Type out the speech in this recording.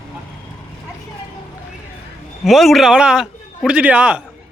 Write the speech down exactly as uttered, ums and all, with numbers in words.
மோர் குடிடா, வாடா. குடிச்சிட்டியா?